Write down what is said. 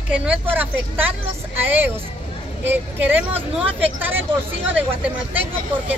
Que no es por afectarlos a ellos. Queremos no afectar el bolsillo de guatemalteco porque